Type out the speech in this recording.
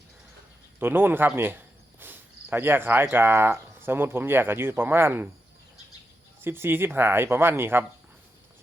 ตัวนู่นครับนี่ ถ้าแยกขายกะสมมติผมแยกก็อยู่ประมาณ14 15ประมาณนี้ครับ